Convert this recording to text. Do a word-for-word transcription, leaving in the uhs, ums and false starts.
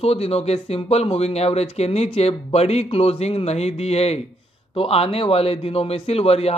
सौ दिनों के simple moving average के नीचे बड़ी क्लोजिंग नहीं दी है, तो आने वाले दिनों में सिल्वर यहाँ।